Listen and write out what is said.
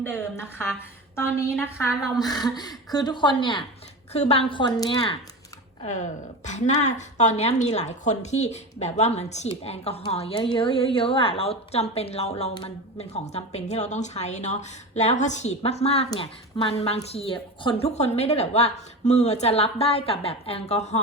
เดิมนะคะ ตอนนี้นะคะเรามา คือทุกคนเนี่ย คือบางคนเนี่ย หน้าตอนนี้มีหลายคนที่แบบว่าเหมือนฉีดแอลกอฮอล์เยอะๆเยอะๆอ่ะเราจำเป็นเรามันเป็นของจำเป็นที่เราต้องใช้เนาะแล้วพอฉีดมากๆเนี่ยมันบางทีคนทุกคนไม่ได้แบบว่ามือจะรับได้กับแบบแอลกอฮอล์